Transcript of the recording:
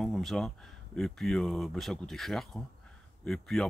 Comme ça. Et puis ça coûtait cher, quoi. Et puis.